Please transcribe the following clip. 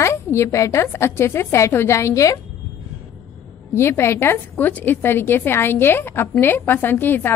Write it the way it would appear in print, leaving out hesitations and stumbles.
ये पैटर्न्स अच्छे से सेट हो जाएंगे। ये पैटर्न्स कुछ इस तरीके से आएंगे, अपने पसंद के हिसाब।